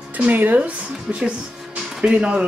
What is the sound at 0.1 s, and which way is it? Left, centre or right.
Speech, right.